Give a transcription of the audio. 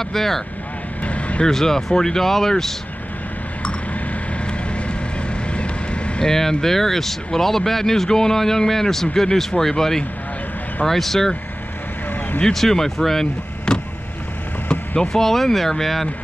Up there. Here's $40. And there is, with all the bad news going on, young man, there's some good news for you, buddy. All right, sir. You too, my friend. Don't fall in there, man.